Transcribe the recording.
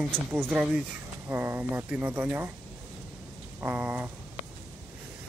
Chcem pozdraviť Martina Daňa a